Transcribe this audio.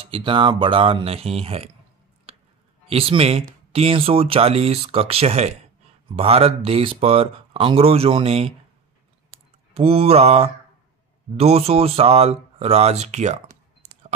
इतना बड़ा नहीं है। इसमें 340 कक्ष है। भारत देश पर अंग्रेजों ने पूरा 200 साल राज किया।